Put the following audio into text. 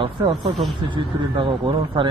Улсын онцгой комиссийн шийдвэрийн дагуу 3 сарын.